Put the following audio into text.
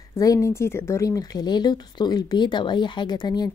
زي ان انتي تقدري من خلاله تسلقي البيض أو اي حاجة تانية.